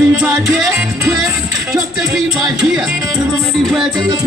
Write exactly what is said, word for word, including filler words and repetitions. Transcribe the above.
Beat right there, where? Drop the beat right here. Never anywhere, get the